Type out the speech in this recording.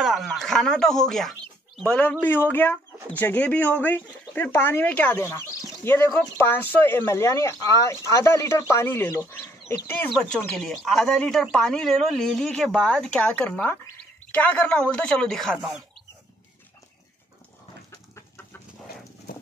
डालना, खाना तो हो गया, बल्ब भी हो गया, जगह भी हो गई, फिर पानी में क्या देना। ये देखो 500 ml यानी आधा लीटर पानी ले लो 31 बच्चों के लिए, आधा लीटर पानी ले लो। ले ली के बाद क्या करना बोलते, चलो दिखाता हूँ।